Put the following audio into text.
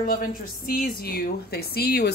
Love interest sees you, they see you as